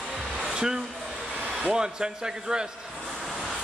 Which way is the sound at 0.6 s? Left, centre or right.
Centre.